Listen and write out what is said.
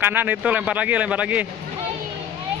Kanan itu lempar lagi, lempar lagi.